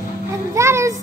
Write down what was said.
And that is